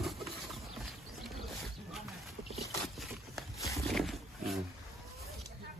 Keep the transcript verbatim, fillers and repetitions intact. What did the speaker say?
อืม